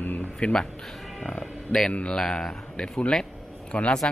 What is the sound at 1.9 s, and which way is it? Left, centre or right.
Speech, left.